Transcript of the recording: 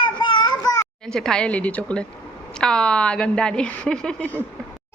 છે, ખાઈ લીધી ચોકલેટ. આ ગંદાની.